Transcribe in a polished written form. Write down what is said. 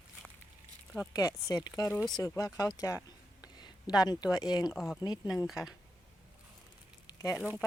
พอแกะเสร็จก็รู้สึกว่าเขาจะ ดันตัวเองออกนิดนึงค่ะ แกะลงไป